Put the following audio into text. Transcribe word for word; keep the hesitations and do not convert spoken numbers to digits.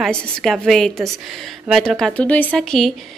Essas gavetas, vai trocar tudo isso aqui.